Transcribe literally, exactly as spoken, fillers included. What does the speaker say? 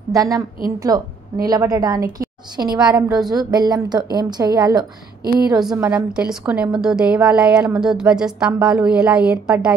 ధనం ఇంట్లో నిలబడడానికి శనివారం రోజు బెల్లంతో ఏం చేయాలో ఈరోజు మనం తెలుసుకునే ముందు దేవాలయాల ముందు ధ్వజస్తంభాలు ఎలా ఏర్పడ్డాయి?